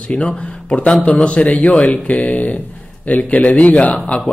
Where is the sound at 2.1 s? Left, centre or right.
Left.